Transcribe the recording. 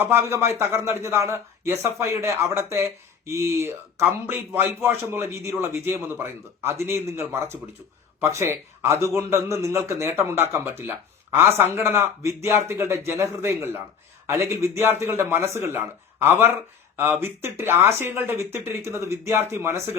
സ്വാഭാവികമായി തകർന്നടിഞ്ഞതാണ് SFIയുടെ അവിടത്തെ ഈ complete white wash എന്നുള്ള രീതിയിലുള്ള വിജയം എന്ന് പറയുന്നത്. അതിനെയും നിങ്ങൾ മറച്ചു പിടിച്ചു. പക്ഷേ അതുകൊണ്ടൊന്നും നിങ്ങൾക്ക് നേട്ടമുണ്ടാക്കാൻ പറ്റില്ല. ആ സംഘടന വിദ്യാർത്ഥികളുടെ ജനഹൃദയങ്ങളിലാണ്, അല്ലെങ്കിൽ വിദ്യാർത്ഥികളുടെ മനസ്സുകളിലാണ്. അവർ ആശയങ്ങളുടെ വിത്തിട്ടിരിക്കുന്നത് വിദ്യാർത്ഥി മനസ്സുകൾ.